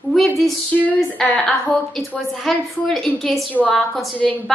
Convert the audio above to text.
With these shoes, I hope it was helpful in case you are considering